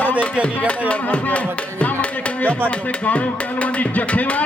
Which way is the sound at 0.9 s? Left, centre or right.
Left.